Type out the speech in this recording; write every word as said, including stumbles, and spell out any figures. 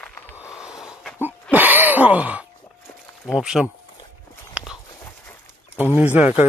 В общем, не знаю, как.